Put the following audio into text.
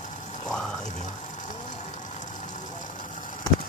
Wah, ini mah.